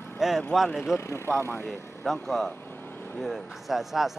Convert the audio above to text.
Et voir les autres ne pas manger. Donc, ça.